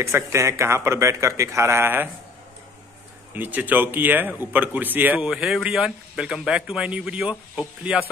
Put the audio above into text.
देख सकते हैं कहाँ पर बैठ करके खा रहा है। नीचे चौकी है, ऊपर कुर्सी है। तो hey everyone, welcome back to my new video. Hopefully आप।